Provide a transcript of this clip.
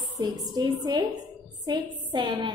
66 6 7.